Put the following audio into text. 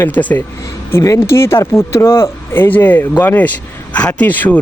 ফেলতেছে। ইভেন কি তার পুত্র এই যে গণেশ হাতির সুর।